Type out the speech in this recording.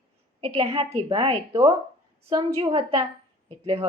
એટલે હાથીભાઈ તો સમજુ હતા, એટલે.